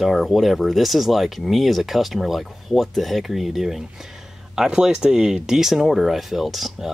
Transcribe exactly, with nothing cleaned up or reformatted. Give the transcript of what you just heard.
Or whatever. This is like me as a customer, like, what the heck are you doing? I placed a decent order, I felt. Uh,